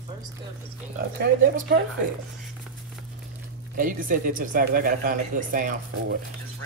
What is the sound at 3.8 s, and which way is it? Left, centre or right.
Speech, right.